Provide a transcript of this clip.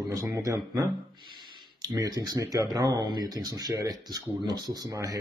Og sånn mot jentene. Mye ting som ikke er bra, og mye ting som skjer etter skolen også, som er helt